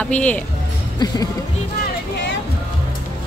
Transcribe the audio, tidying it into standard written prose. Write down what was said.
พี่ ดีมากเลยพี่เอ็ม